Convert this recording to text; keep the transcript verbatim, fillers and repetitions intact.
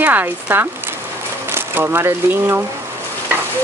Reais, tá? Ó, amarelinho.